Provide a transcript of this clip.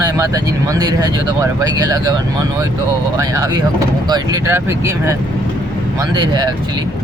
માતાજીનું મંદિર છે, જો તમારે પૈકે લગાવવાનું મન હોય તો અહીંયા આવી શકો. હું કહું એટલી ટ્રાફિક કેમ હે? મંદિર છે એકચ્યુઅલી.